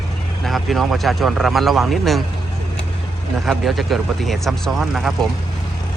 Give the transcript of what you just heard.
นะครับพี่น้องประชาชนระมัดระวังนิดนึง นะครับ เดี๋ยวจะเกิดอุบัติเหตุซ้ำซ้อนนะครับผม